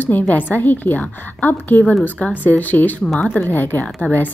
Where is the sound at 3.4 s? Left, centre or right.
Left.